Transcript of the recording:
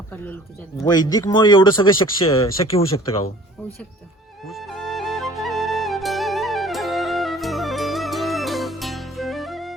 वापरलेलं त्याच्यात. वैदिक मुळे एवढं सगळं शक्य होऊ शकतं का हो? होऊ शकतं.